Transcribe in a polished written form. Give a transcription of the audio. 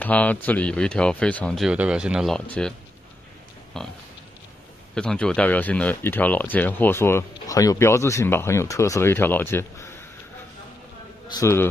它这里有一条非常具有代表性的老街，非常具有代表性的一条老街，或者说很有标志性吧，很有特色的一条老街，是。